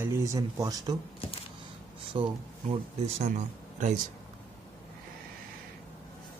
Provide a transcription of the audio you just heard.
Value is in positive, so note this and rise.